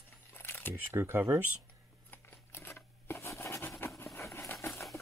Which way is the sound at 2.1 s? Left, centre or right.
Left.